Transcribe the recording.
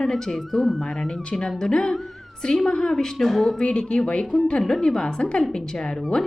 చేస్తూ మరణించినందున శ్రీ మహావిష్ణువు వీడికి వైకుంఠంలో నివాసం కల్పించారు అని.